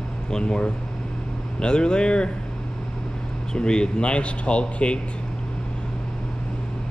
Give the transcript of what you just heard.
One more, another layer. It's gonna be a nice tall cake.